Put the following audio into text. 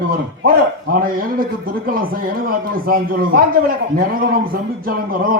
வரும். ஆனா ஏழுக்கு திருக்கலசை ஏழுவாக்களை சாஞ்சொழுவு சாஞ்ச விளக்கம். நிறகுணம் செம்பிச்சலம்.